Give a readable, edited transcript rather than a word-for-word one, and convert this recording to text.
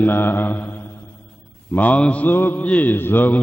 နာ မောင်စိုးပြည့်စုံ။